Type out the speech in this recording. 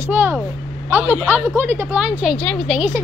As well. I've recorded the blind change and everything. He said